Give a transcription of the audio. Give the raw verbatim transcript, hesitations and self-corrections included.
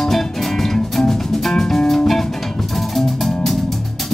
(no speech)